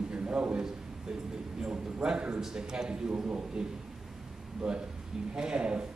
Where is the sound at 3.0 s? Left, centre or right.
Right.